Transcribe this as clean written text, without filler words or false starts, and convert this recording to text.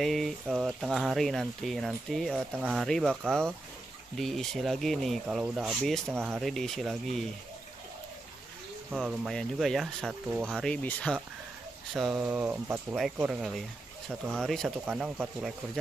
Tengah hari nanti tengah hari bakal diisi lagi nih. Kalau udah habis tengah hari diisi lagi. Oh, lumayan juga ya, satu hari bisa 40 ekor kali ya. Satu hari satu kandang 40 ekor.